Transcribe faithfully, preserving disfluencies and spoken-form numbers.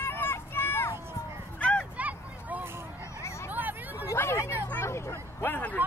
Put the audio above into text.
One hundred.